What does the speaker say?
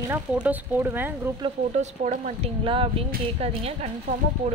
Photos போடுவேன். குரூப்பில் photos போட மாட்டிங்களா அப்படின்னு கேட்காதீங்க, கன்ஃபார்மாக போடுவேன்.